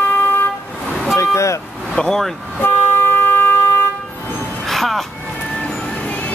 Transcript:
Take that. The horn. Ha!